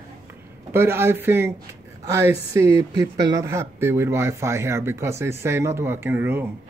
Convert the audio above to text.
But I think I see people not happy with Wi-Fi here because they say not working room.